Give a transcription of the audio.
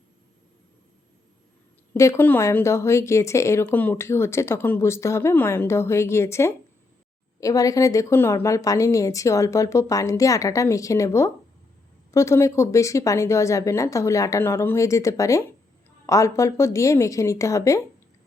দেখুন ময়াম দেওয়া হয়ে গিয়েছে, এরকম মুঠি হচ্ছে তখন বুঝতে হবে ময়াম দেওয়া হয়ে গিয়েছে। এবার এখানে দেখুন নর্মাল পানি নিয়েছি, অল্প অল্প পানি দিয়ে আটাটা মেখে নেব। প্রথমে খুব বেশি পানি দেওয়া যাবে না, তাহলে আটা নরম হয়ে যেতে পারে। অল্প অল্প দিয়ে মেখে নিতে হবে।